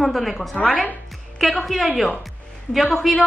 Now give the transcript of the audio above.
Montón de cosas, ¿vale? ¿Qué he cogido yo? Yo he cogido